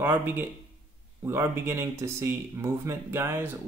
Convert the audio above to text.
We are beginning to see movement, guys.